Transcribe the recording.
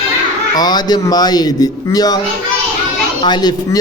ആദ്യം മാ എഴുതി, ഇനിയോ അലിഫ്. ഇനി.